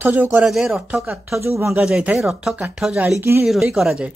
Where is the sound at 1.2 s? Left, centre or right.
Right.